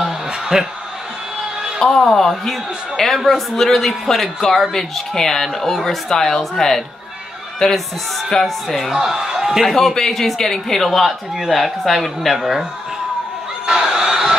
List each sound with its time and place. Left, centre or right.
0.0 s a sound: centre
1.8 s a man's voice: centre
8.9 s speech: centre
9.8 s a man's voice: centre
13.7 s crowd: centre